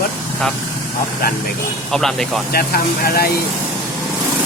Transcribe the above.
ครับ Off run ไปก่อน Off run ไปก่อน จะทำอะไร